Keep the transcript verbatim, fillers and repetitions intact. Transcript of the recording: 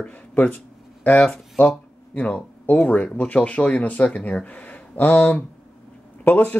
But it's aft up, you know, over it, which I'll show you in a second here. Um, but let's just